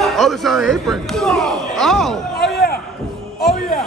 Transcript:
Oh, there's on the apron. Oh. Oh, yeah. Oh, yeah.